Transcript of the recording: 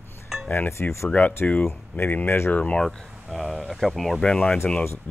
And if you forgot to maybe measure or mark a couple more bend lines in those